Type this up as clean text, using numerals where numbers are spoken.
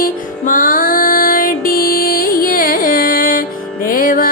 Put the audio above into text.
மாட்டிய தேவ.